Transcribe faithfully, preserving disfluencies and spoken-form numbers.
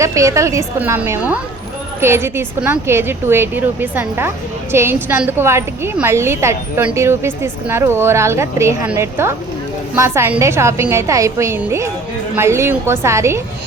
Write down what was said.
పీతలు తీసుకున్నాం మేము, కేజీ తీసుకున్నాం. KG two eighty rupees అంట. చేయించినందుకు వాటికి మళ్ళీ థర్టీ ట్వంటీ రూపీస్ తీసుకున్నారు. ఓవరాల్గా త్రీ హండ్రెడ్తో మా సండే షాపింగ్ అయితే అయిపోయింది. మళ్ళీ ఇంకోసారి.